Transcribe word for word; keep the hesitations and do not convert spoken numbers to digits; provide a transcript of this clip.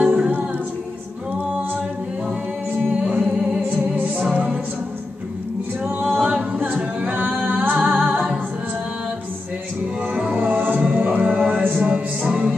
Of these mornings, you're gonna rise up singing. Rise up singing.